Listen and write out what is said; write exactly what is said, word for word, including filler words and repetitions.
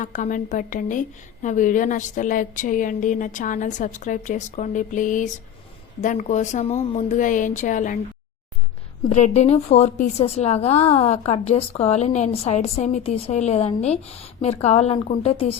నాకు కమెంట్ పెట్టండి. నా వీడియో నచ్చితే లైక్ చేయండి, నా ఛానల్ సబ్స్క్రైబ్ చేసుకోండి ప్లీజ్. దానికోసము ముందుగా ఏం చేయాలంటే బ్రెడ్ని ఫోర్ పీసెస్ లాగా కట్ చేసుకోవాలి. నేను సైడ్స్ ఏమీ తీసేయలేదండి, మీరు కావాలనుకుంటే తీసే.